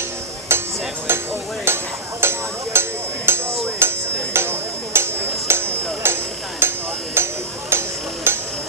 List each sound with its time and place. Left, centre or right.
0.5 s music: right
1.0 s a sound: right
6.6 s hammer: right